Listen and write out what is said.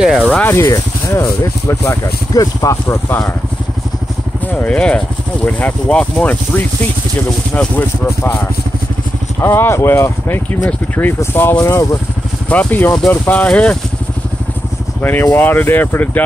Yeah, right here. Oh, this looks like a good spot for a fire. Oh, yeah. I wouldn't have to walk more than 3 feet to get enough wood for a fire. All right, well, thank you, Mr. Tree, for falling over. Puppy, you want to build a fire here? Plenty of water there for the dog.